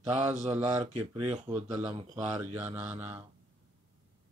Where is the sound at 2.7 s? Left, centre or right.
Centre.